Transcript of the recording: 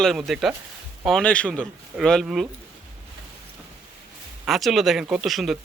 কালারের মধ্যে একটা অনেক সুন্দর রয়্যাল ব্লু। আঁচলও দেখেন কত সুন্দর।